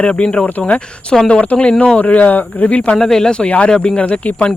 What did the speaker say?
அப்படின்ற ஒருத்தவங்க. ஸோ அந்த ஒருத்தவங்களை இன்னும் ரிவீல் பண்ணவே இல்லை. ஸோ யார் அப்படிங்கிறத கீப் ஆன்.